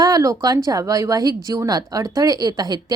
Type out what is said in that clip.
लोकांच्या वैवाहिक जीवनात अडथळे येत आहेत.